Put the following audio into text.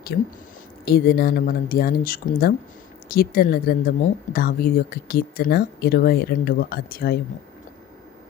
ఈ దినాన మనం ధ్యానించుకుందాం. కీర్తనల గ్రంథము, దావీదు యొక్క కీర్తన, 22వ అధ్యాయము.